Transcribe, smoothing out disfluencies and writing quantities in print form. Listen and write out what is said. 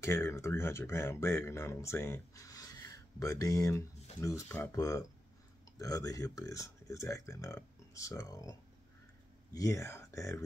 Carrying a 300-pound bear, you know what I'm saying? But then news pop up, the other hip is acting up. So yeah, that